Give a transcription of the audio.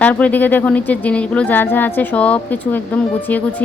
তারপর এদিকে দেখো নিচের জিনিসগুলো যা যা আছে সব কিছু একদম গুছিয়ে গুছিয়ে।